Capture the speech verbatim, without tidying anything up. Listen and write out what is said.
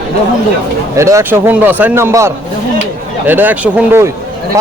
এটা একশো পনেরো। চার নাম্বার এটা একশো পনেরোই।